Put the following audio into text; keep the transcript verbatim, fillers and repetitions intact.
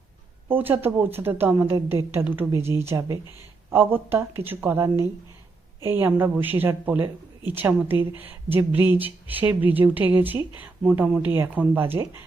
পৌঁছাতে পৌঁছাতে তো আমাদের দেড়টা দুটো বেজেই যাবে। অগত্যা কিছু করার নেই। এই আমরা বসিরহাট পোলে ইছামতির যে ব্রিজ, সেই ব্রিজে উঠে গেছি। মোটামুটি এখন বাজে।